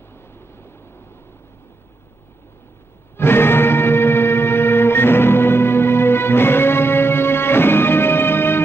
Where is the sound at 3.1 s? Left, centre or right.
Left.